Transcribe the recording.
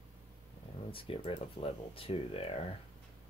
And let's get rid of level 2 there.